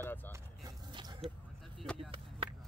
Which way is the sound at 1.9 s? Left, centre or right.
Centre.